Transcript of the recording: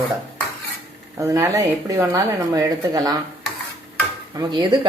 அதனால எப்படி வேணாலும் நம்ம எடுத்துக்கலாம். நமக்கு எது.